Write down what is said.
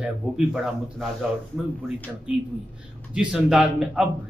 है वो भी बड़ा मुतनाज़ा और उसमें भी बड़ी तनकीद हुई। जिस अंदाज में अब।